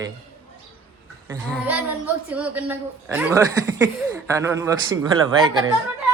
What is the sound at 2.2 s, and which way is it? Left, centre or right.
A woman's voice, centre.